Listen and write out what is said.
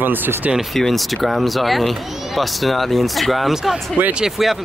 Everyone's just doing a few Instagrams, aren't you? Busting out the Instagrams. Which, if we haven't